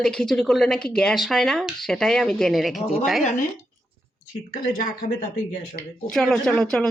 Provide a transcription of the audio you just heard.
খিচুড়ি করলে নাকি গ্যাস হয় না, সেটাই আমি জেনে রেখেছি। তাই জানে শীতকালে যা খাবে তাতেই গ্যাস হবে। চলো চলো চলো।